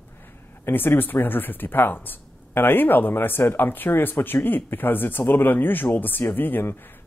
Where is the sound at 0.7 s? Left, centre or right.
Left.